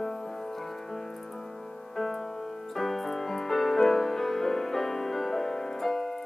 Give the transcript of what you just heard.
(no speech)